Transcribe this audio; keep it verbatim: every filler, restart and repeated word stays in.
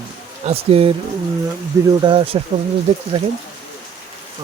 আজকের ভিডিওটা শেষ পর্যন্ত দেখতে থাকেন।